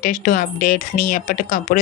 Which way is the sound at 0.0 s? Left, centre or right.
Left.